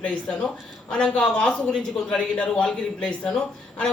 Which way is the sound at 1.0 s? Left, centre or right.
Centre.